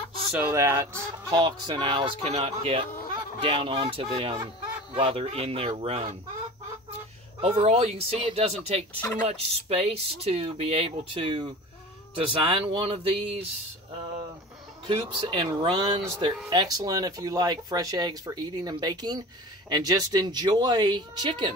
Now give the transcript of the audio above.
so that hawks and owls cannot get down onto them while they're in their run. Overall, you can see it doesn't take too much space to be able to design one of these coops and runs. They're excellent if you like fresh eggs for eating and baking, and just enjoy chicken.